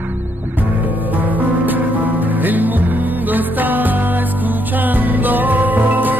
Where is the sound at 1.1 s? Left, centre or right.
Right.